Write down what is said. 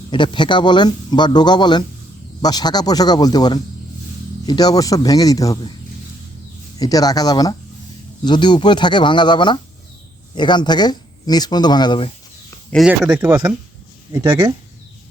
এটা ফেকা বলেন বা ডোগা বলেন বা শাখা পোশাখা বলতে পারেন, এটা অবশ্য ভেঙে দিতে হবে, এটা রাখা যাবে না। যদি উপরে থাকে ভাঙা যাবে না, এখান থেকে নিচ পর্যন্ত ভাঙা যাবে। এই যে একটা দেখতে পাচ্ছেন, এটাকে।